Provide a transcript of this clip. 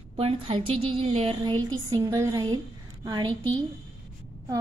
पण खालची जी लेअर राहील ती सिंगल राहील आणि ती.